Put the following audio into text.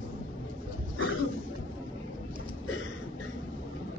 (no speech)